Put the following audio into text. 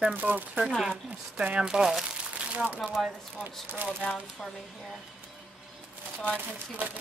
Istanbul, Turkey. Istanbul. I don't know why this won't scroll down for me here, so I can see what the